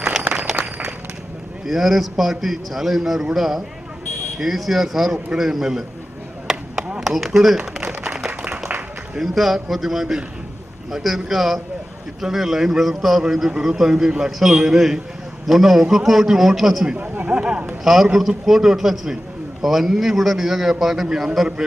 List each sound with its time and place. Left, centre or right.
0.3 s walk: centre
1.7 s a man's voice: centre
6.4 s chop: centre
7.0 s a sound: centre
9.3 s a man's voice: centre
17.3 s speech: centre
18.1 s a man's voice: centre